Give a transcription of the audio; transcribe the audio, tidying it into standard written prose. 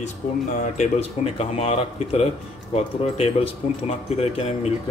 Table spoon එකහමාරක් විතර වතුර table spoon 3ක් විතර, ඒ කියන්නේ මිල්ක්.